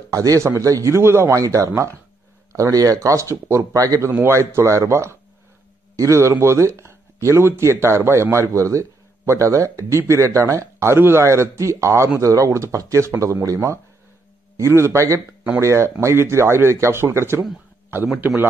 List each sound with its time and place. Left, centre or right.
0.1 s a man's voice: right
4.1 s a man's voice: right